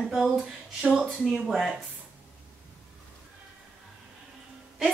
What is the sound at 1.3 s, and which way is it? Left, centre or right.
Speech, centre.